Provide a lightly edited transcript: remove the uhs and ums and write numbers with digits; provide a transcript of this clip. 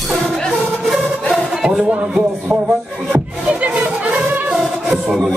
Only one goes forward.